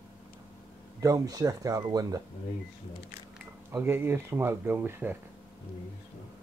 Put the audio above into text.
Don't be sick out the window. I need smoke. I'll get you a smoke, don't be sick. I need a smoke.